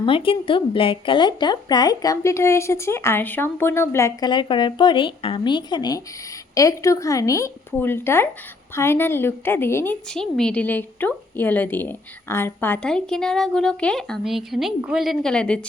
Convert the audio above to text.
আমার কিন্তু ব্ল্যাক কালারটা প্রায় কমপ্লিট হয়ে এসেছে। আর সম্পূর্ণ ব্ল্যাক কালার করার পরে আমি এখানে একটুখানি ফুলটার ফাইনাল লুকটা দিয়ে নিচ্ছি মিডিলে একটু ইয়েলো দিয়ে, আর পাতার কিনারাগুলোকে আমি এখানে গোল্ডেন কালার দিচ্ছি।